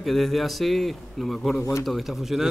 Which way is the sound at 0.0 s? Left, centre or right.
Centre.